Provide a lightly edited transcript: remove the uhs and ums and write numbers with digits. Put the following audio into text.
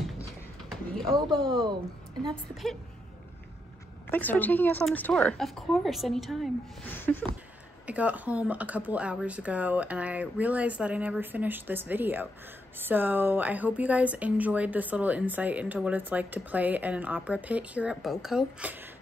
The oboe, and that's the pit. Thanks for taking us on this tour. Of course, anytime. I got home a couple hours ago and I realized that I never finished this video. So I hope you guys enjoyed this little insight into what it's like to play at an opera pit here at BoCo.